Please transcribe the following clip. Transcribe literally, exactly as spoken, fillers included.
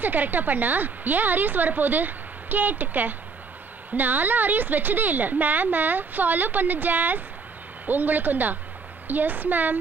கரெக்டா பண்ணா ஏன் அரியர்ஸ் வரப்போகுது? கேட்டுக்க. நான்லாம் அரியர்ஸ் வச்சதே இல்ல. மேம் ஃபாலோ பண்ணு ஜாஸ். உங்களுக்கும் தான். Yes ma'am.